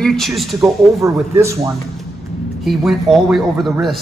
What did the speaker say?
You choose to go over with this one, he went all the way over the wrist.